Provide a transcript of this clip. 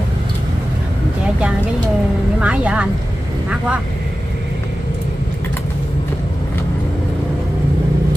Che cha cái máy vậy anh, mát quá.